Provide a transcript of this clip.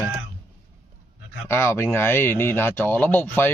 อ้าวเป็นไง นี่หน้าจอระบบไฟ